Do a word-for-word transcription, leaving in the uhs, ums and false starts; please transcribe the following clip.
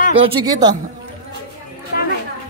Pero chiquita.